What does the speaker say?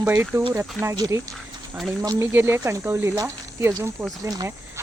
Mumbai to Ratnagiri. आणि mummy गेली आहे कणकवलीला, ती अजून पोचली नाही.